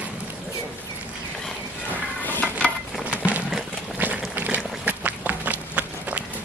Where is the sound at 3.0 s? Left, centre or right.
Right.